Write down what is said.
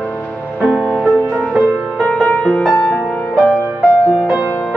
(no speech)